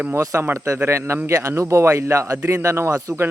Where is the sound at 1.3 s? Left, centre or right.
Right.